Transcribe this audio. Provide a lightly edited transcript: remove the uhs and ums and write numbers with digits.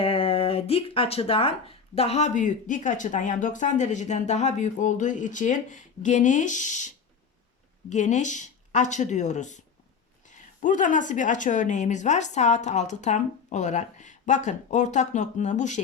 Dik açıdan daha büyük, dik açıdan yani 90 dereceden daha büyük olduğu için geniş geniş açı diyoruz. Burada nasıl bir açı örneğimiz var? Saat altı tam olarak. Bakın ortak noktanın bu şekilde.